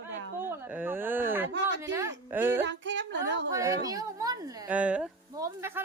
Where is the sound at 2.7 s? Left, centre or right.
Right.